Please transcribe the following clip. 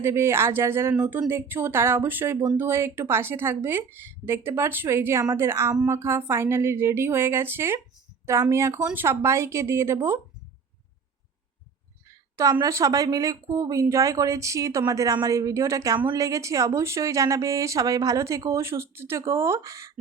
দেবে। আর যারা যারা নতুন দেখছো তারা অবশ্যই বন্ধু হয়ে একটু পাশে থাকবে। দেখতে পাচ্ছ এই যে আমাদের আম মাখা ফাইনালি রেডি হয়ে গেছে। তো আমি এখন সবাইকে দিয়ে দেবো। তো আমরা সবাই মিলে খুব এনজয় করেছি। তোমাদের আমার এই ভিডিওটা কেমন লেগেছে অবশ্যই জানাবে। সবাই ভালো থেকো, সুস্থ থেকো।